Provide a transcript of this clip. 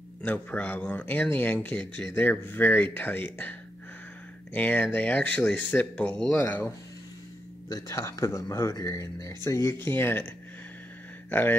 No problem. And the NKJ, they're very tight. And they actually sit below the top of the motor in there. So you can't, I mean,